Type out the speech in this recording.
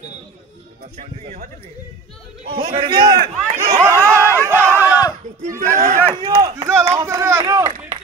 Güzel, güzel, aferin.